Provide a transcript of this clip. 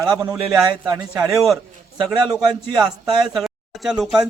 बनवलेल्या आहेत आणि शाळेवर सगळ्या लोकांची आस्था आहे, सगळ्या लोकांची.